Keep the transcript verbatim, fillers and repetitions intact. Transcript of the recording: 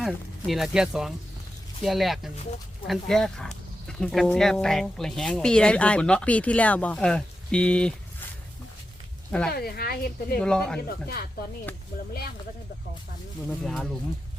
นี่ละเที่ยสองเที่ยแรกกันคันแท้ขาดคันแท้แตกระแหงออก ปีใดอ้าย เนาะ ปีที่แล้วบ่ เออปีอะไร เจ้าจะหาเห็นตัวเลข อยู่รออัน เห็นดอกจ้าตอนนี้บ่ลำแรงบ่ทันไปขอฝัน มันไม่ไปหาหลุม